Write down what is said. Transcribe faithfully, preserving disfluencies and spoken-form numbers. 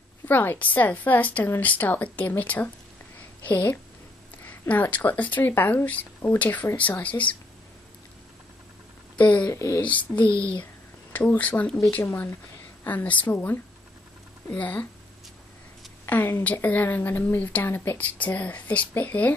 Right, so first I'm going to start with the emitter here. Now it's got the three barrels, all different sizes. There is the tallest one, medium one, and the small one there. And then I'm going to move down a bit to this bit here.